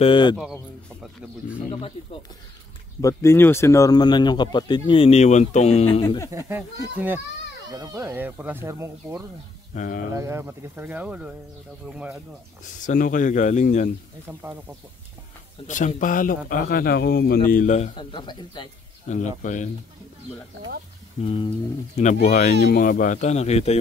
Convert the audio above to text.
Ako po yung kapatid na bunso. Kapatid po. Ba't di nyo sinormanan yung kapatid nyo? Iniwan tong... Ganun po eh, pura sermon ko puro. Ah, Talaga, matigas talaga ulo eh. Wala po yung magagawa. Saan ho kayo galing yan? Eh, Sampaloc ko po. Sampaloc. Akala ko Manila. San Rafael tayo. Ano pa yan? Bulacan. Inabuhayan yung mga bata. Nakita.